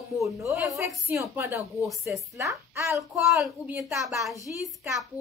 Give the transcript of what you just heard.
Òmono yo. Enfeksyon pandan gwosès la. Alkòl oubyen tabajis ka.